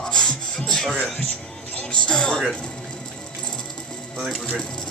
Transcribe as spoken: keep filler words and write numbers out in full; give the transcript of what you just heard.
Okay. We're good. I think we're good.